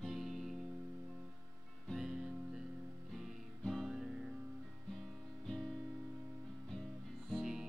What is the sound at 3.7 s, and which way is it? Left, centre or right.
Guitar, centre.